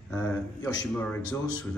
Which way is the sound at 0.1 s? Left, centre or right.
Centre.